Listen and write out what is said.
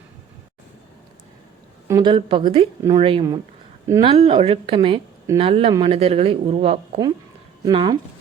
முதல் பகுதி நுழையும் முன். நல்லொழுக்கமே நல்ல மனிதர்களை உருவாக்கும். நாம்.